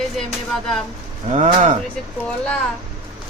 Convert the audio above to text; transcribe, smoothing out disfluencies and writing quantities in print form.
এই যে এমনি বাদাম, হ্যাঁ, তারপরে যে কলা।